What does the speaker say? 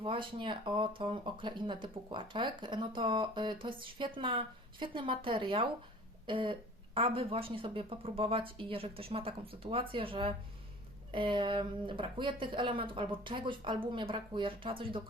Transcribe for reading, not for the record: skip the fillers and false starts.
Właśnie o tą okleinę typu kłaczek, no to jest świetny materiał, aby właśnie sobie popróbować i jeżeli ktoś ma taką sytuację, że brakuje tych elementów albo czegoś w albumie brakuje, że trzeba coś